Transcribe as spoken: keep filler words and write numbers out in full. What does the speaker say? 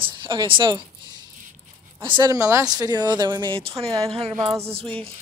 Okay, so I said in my last video that we made twenty-nine hundred miles this week.